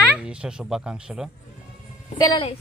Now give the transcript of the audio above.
Easter శుభాకాంక్షలు. పిల్లలు.